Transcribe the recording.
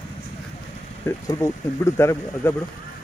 ಸ್ವಲ್ಪ ಬಿಡು, ದಾರ ಹಗ್ಗ ಬಿಡು.